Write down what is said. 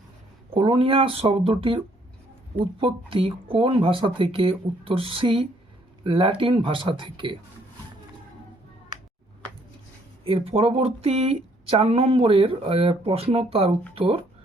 Colonia শব্দটির উৎপত্তি কোন ভাষা থেকে? উত্তর সি, ল্যাটিন ভাষা থেকে। এর পরবর্তী 4 নম্বরের প্রশ্ন, তার উত্তর।